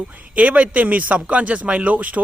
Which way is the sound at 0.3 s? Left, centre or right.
Right.